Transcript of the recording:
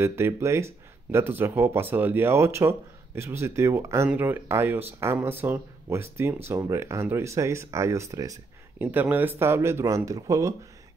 De Place, datos del juego pasado el día 8, dispositivo Android, iOS, Amazon o Steam sobre Android 6, iOS 13. Internet estable durante el juego.